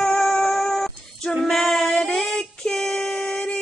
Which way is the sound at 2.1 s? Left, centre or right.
Centre.